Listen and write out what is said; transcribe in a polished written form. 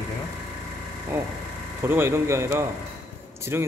도료가 이런 게 아니라 지렁이.